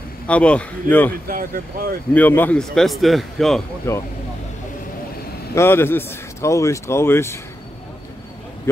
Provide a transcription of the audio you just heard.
Aber wir machen das Beste. Ja, ja. Ja, das ist traurig, traurig.